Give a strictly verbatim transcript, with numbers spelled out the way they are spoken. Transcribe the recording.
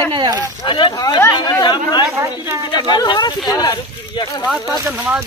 अरे भाई। बात बात हमारा।